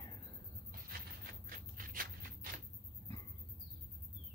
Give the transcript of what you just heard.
(no speech)